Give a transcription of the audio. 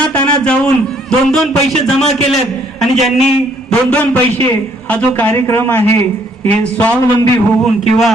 तानात जाऊन दोन दोन पैसे जमा केलेत आणि ज्यांनी दोन दोन पैसे हा जो कार्यक्रम आहे हे स्वावलंबी होऊन किंवा.